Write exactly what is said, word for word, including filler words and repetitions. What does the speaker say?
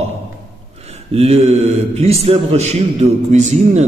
Le plus célèbre chef de cuisine.